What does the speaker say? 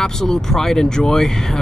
Absolute pride and joy.